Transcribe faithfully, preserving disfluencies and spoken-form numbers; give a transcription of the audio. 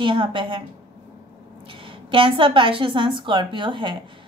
यहाँ पे है, cancer, Pisces and Scorpio है।